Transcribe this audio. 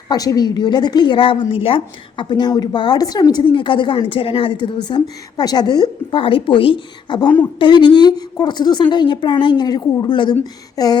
പക്ഷേ വീഡിയോയിൽ അത് ക്ലിയർ ആവുന്നില്ല. അപ്പോൾ ഞാൻ ഒരുപാട് ശ്രമിച്ച് നിങ്ങൾക്കത് കാണിച്ചു തരാൻ ആദ്യത്തെ ദിവസം, പക്ഷെ അത് പാളിപ്പോയി. അപ്പോൾ മുട്ട വിരിഞ്ഞ് കുറച്ച് ദിവസം കഴിഞ്ഞപ്പോഴാണ് ഇങ്ങനൊരു കൂടുള്ളതും.